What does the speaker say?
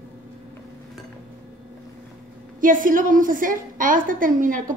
Y así lo vamos a hacer hasta terminar.